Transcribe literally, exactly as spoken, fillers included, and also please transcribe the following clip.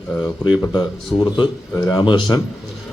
പ്രിയപ്പെട്ട സുഹൃത്ത് രാമകൃഷ്ണൻ.